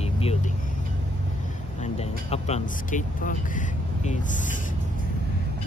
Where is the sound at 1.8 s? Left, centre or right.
Centre.